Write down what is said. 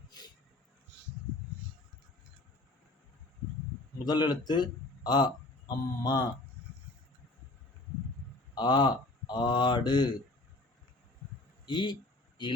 முதல் எழுத்து அ அம்மா. ஆ ஆடு. இ.